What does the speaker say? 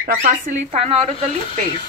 Pra facilitar na hora da limpeza.